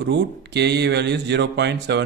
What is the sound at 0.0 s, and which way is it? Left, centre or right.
Speech, right.